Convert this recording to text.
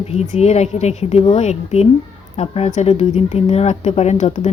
ভিজিয়ে রেখে রেখে দিব একদিন। আপনারা চাইলে 2 দিন 3 দিনও রাখতে পারেন, যতদিন।